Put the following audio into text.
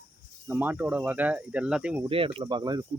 இந்த மாட்டோட வகை, இது எல்லாத்தையும் ஒரே இடத்துல பார்க்கலாம். இது.